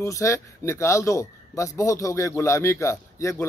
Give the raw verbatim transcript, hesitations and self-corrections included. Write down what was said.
है निकाल दो, बस बहुत हो गए गुलामी का। ये गुलामी।